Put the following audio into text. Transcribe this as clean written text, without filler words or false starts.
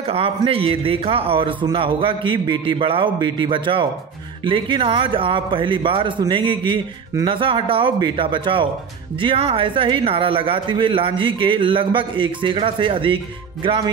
आपने ये देखा और सुना होगा कि बेटी बढ़ाओ बेटी बचाओ, लेकिन आज आप पहली बार सुनेंगे कि नशा हटाओ बेटा बचाओ। जी हां, ऐसा ही नारा लगाते हुए लांजी के लगभग एक सैकड़ा से अधिक ग्रामीण।